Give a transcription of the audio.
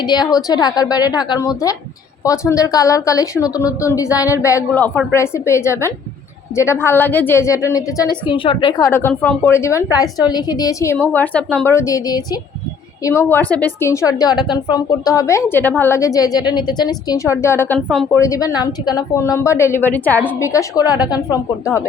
দেওয়া হচ্ছে ঢাকার বাইরে, ঢাকার মধ্যে। পছন্দের কালার কালেকশন, নতুন নতুন ডিজাইনের ব্যাগগুলো অফার প্রাইসে পেয়ে যাবেন। যেটা ভাল লাগে, যে যেটা নিতে চান, স্ক্রিনশট রেখে অর্ডার কনফার্ম করে দিবেন। প্রাইসটাও লিখে দিয়েছি, ইমো হোয়াটসঅ্যাপ নাম্বারও দিয়ে দিয়েছি। ইমো হোয়াটসঅ্যাপে স্ক্রিনশট দিয়ে অর্ডার কনফার্ম করতে হবে। যেটা ভালো লাগে, যে যেটা নিতে চান, স্ক্রিনশট দিয়ে অর্ডার কনফার্ম করে দিবেন। নাম, ঠিকানা, phone number, delivery charge বিকাশ করে অর্ডার কনফার্ম করতে হবে।